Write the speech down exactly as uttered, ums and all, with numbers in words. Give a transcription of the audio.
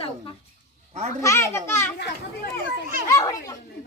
ফাট।